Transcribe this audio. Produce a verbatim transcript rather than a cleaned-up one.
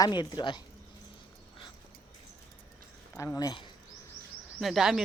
Tommy எடுத்துகிட்டு வரேன் பாருங்களேன். நான் டாமி.